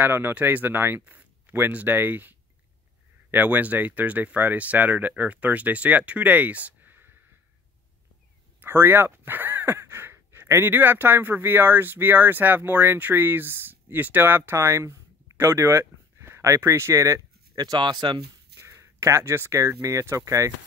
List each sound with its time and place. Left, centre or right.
0.0 s speech: right
8.5 s speech: right
18.6 s a sound: right
19.8 s speech: right